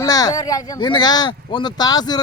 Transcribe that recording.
ಅಲ್ಲ, ನಿನಗ ಒಂದು ತಾಸು.